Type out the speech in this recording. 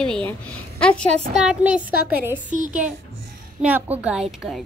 हुए हैं। अच्छा, स्टार्ट में इसका करें, सी के मैं आपको गाइड कर।